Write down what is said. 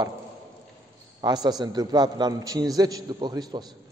Asta se întâmpla prin anul 50 după Hristos.